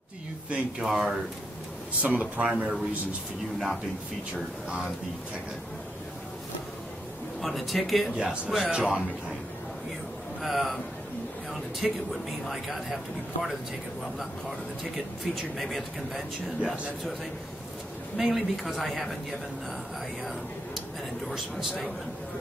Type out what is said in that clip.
Do you think are some of the primary reasons for you not being featured on the ticket? On the ticket? Yes, that's John McCain. On the ticket would mean like I'd have to be part of the ticket. Well, I'm not part of the ticket, featured maybe at the convention, Yes. and that sort of thing. Mainly because I haven't given an endorsement statement.